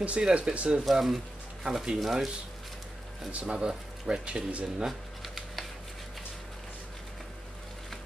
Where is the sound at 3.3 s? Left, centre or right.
Right.